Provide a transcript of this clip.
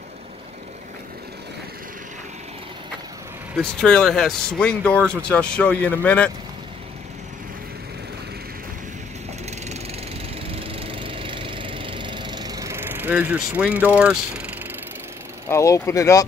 This trailer has swing doors, which I'll show you in a minute. There's your swing doors. I'll open it up.